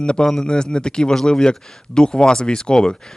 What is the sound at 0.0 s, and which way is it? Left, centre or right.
Speech, centre.